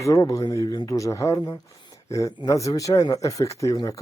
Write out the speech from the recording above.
Зроблений він дуже гарно, надзвичайно ефективна.